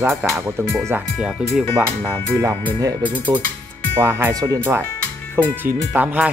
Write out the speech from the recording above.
Giá cả của từng bộ giản thì quý vị và các bạn là vui lòng liên hệ với chúng tôi qua hai số điện thoại 0982.